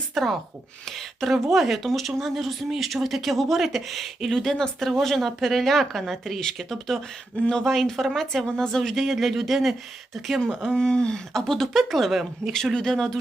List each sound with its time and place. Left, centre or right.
0.1 s speech: centre
0.9 s a sound: centre
1.3 s speech: centre
4.5 s speech: left
5.0 s speech: centre
6.4 s speech: centre
8.6 s speech: left
8.9 s speech: centre
10.8 s speech: left
11.3 s speech: centre
12.7 s speech: centre